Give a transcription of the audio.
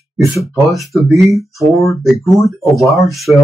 is supposed to be for the good of ourselves.